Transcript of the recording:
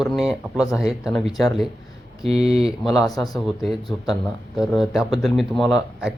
आपलाच आहे, त्यांना विचारले की मला असं असं होते झोपताना, तर त्याबद्दल मी तुम्हाला.